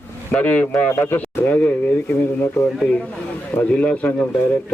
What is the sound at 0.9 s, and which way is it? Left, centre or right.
Speech, left.